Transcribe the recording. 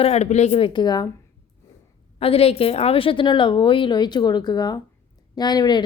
അടുപ്പിലേക്ക് വെക്കുക. അതിലേക്ക് ആവശ്യത്തിനുള്ള ഓയിൽ ഒഴിച്ചു കൊടുക്കുക. ഞാനിവിടെ.